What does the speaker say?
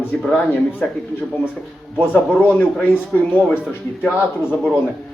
Зібранням і всяких інших по Москві, бо заборони української мови страшні, театру заборони.